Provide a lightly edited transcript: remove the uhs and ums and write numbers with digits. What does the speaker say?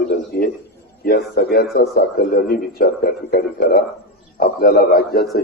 विनंती आहे, या सगळ्याचा साकल्याने विचार त्या ठिकाणी करा. आपल्याला राज्याचं.